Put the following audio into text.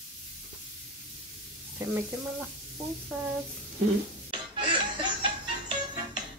Se me queman las pupusas.